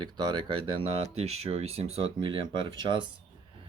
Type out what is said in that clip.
Ліхтарика йде на 1800 мА в час.